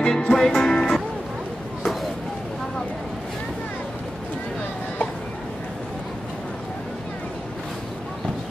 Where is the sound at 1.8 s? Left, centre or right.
Centre.